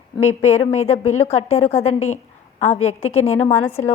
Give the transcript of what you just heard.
మీ పేరు మీద బిల్లు కట్టారు కదండి, ఆ వ్యక్తికి నేను మనసులో.